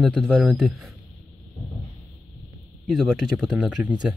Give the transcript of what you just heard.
Te dwa elementy i zobaczycie potem na grzewnicę,